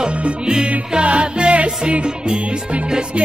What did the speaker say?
Είχα δέσει τις πίκρες και